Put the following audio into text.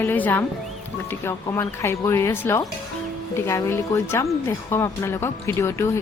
লৈ যাম, গতিকে অকণমান খাই বৈ ৰেষ্ট লওঁ। গতিকে আবেলি ক'ত যাম দেখুৱাম আপোনালোকক ভিডিঅ'টো।